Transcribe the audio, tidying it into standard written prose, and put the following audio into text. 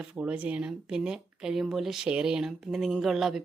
Follow ചെയ്യണം. പിന്നെ കഴിയും പോലെ ഷെയർ ചെയ്യണം. പിന്നെ നിങ്ങൾക്കുള്ള